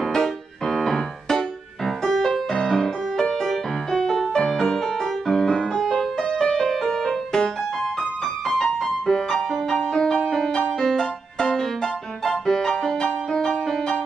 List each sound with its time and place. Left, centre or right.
0.1 s piano: centre
2.0 s music: centre
9.0 s music: centre